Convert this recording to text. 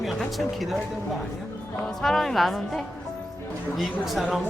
한참 기다려야 되는 거 아니야? 어, 사람이 많은데? 미국 사람.